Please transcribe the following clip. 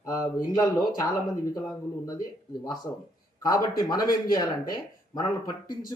ఇళ్లల్లో చాలామంది వికలాంగులు ఉన్నది, ఇది వాస్తవం. కాబట్టి మనం ఏం చేయాలంటే మనల్ని పట్టించు.